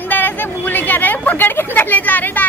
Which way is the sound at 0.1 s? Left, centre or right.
Left.